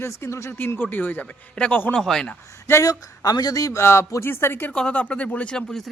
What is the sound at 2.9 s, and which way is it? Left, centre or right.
Speech, left.